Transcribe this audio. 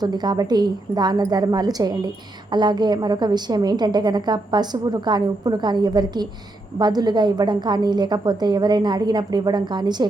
కాబట్టి దాన ధర్మాలు చేయండి. అలాగే మరొక విషయం ఏంటంటే కనుక పసుపును కానీ ఉప్పును కానీ ఎవరికి బదులుగా ఇవ్వడం కానీ లేకపోతే ఎవరైనా అడిగినప్పుడు ఇవ్వడం కానీ.